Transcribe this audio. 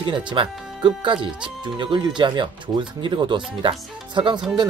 했지만 끝까지 집중력을 유지하며 좋은 승리를 거두었습니다. 4강 상대는